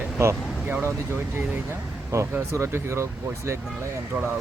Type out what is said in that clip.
അവിടെ വന്ന് ജോയിൻ ചെയ്ത് കഴിഞ്ഞാൽ നമുക്ക് zero to hero കോഴ്സിലേക്ക് നിങ്ങൾ എന്റോൾ ആവും.